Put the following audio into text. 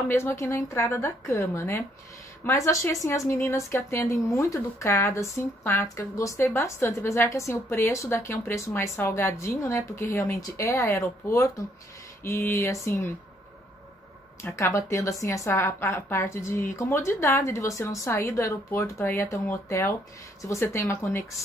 Mesmo aqui na entrada da cama, né? Mas achei, assim, as meninas que atendem muito educadas, simpáticas, gostei bastante. Apesar que, assim, o preço daqui é um preço mais salgadinho, né? Porque realmente é aeroporto e, assim, acaba tendo, assim, essa a parte de comodidade de você não sair do aeroporto para ir até um hotel. Se você tem uma conexão.